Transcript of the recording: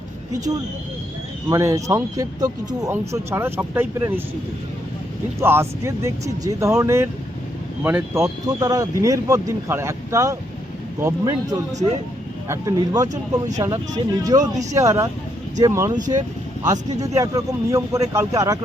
কিছু মানে সংক্ষিপ্ত কিছু অংশ ছাড়া সবটাই প্রায় নিশ্চিত হয়েছে। কিন্তু আজকে দেখছি যে ধরনের মানে তথ্য তারা দিনের পর দিন খাড়া, একটা গভর্নমেন্ট চলছে, একটা নির্বাচন কমিশনার, সে নিজেও দিশেহারা যে মানুষের আজকে যদি একরকম নিয়ম করে কালকে আর এক।